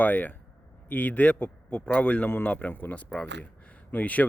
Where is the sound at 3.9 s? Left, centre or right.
Left.